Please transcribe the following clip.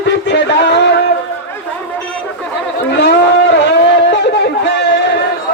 দিচ্ছে ডাক। নারায়ে তাকবীর।